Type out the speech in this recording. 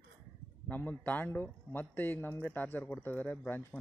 ನಮ್ಮನ್ನು ತಾಂಡು ಮತ್ತೆ ಈಗ ನಮಗೆ ಟಾರ್ಚರ್ ಕೊಡ್ತಾಯಿದ್ದಾರೆ ಬ್ರಾಂಚ್.